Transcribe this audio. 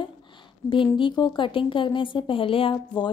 भिंडी को कटिंग करने से पहले आप वॉश।